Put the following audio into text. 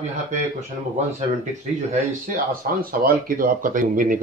यहाँ पे question number 173 जो है, इससे आसान सवाल की तो आप कतई उम्मीद नहीं।